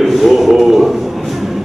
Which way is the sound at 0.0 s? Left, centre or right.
Centre.